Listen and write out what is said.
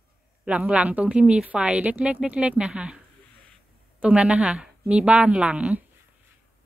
หลังๆตรงที่มีไฟเล็กๆเล็กๆนะคะ ตรงนั้นนะคะ มีบ้านหลัง